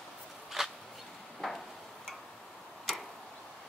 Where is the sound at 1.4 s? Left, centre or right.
Centre.